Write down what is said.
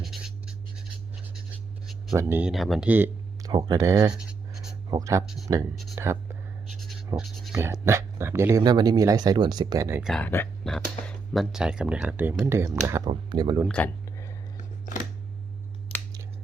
วันนี้นะครับวันที่ 6 แล้วเด้อ6/1/68นะครับอย่าลืมนะวันนี้มีไลฟ์สายด่วน 18นาฬิกานะครับ มั่นใจกับแนวทางตัวเองเหมือนเดิมนะครับผมเดี๋ยวมาลุ้นกัน